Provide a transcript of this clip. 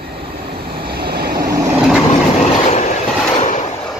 (no speech)